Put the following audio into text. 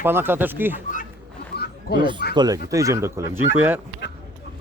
Pana klateczki? Kolegi. Kolegi. To idziemy do kolegi. Dziękuję.